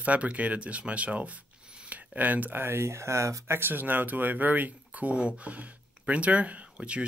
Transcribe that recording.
Fabricated this myself, and I have access now to a very cool printer which